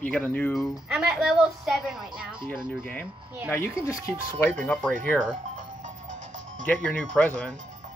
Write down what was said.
You got a new... I'm at level 7 right now. You get a new game? Yeah. Now you can just keep swiping up right here. Get your new present.